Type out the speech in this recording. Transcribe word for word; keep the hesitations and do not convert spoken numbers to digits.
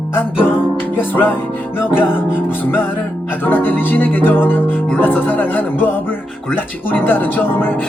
I'm done, yes right. 너가 무슨 말을 하던 안 들리지 내게. 더는 몰랐어 사랑하는 법을. 골랐지 우린 다른 점을.